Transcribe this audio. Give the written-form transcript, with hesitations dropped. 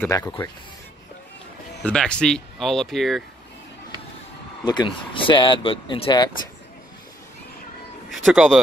The back real quick. The back seat all up here, looking sad but intact. Took all the